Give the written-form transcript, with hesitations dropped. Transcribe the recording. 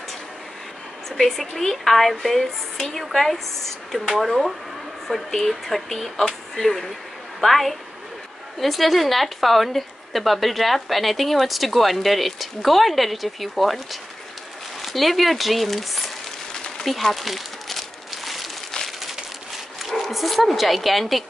So basically, I will see you guys tomorrow for day 30 of Floon. Bye! This little nut found the bubble wrap and I think he wants to go under it. Go under it if you want. Live your dreams. Be happy. This is some gigantic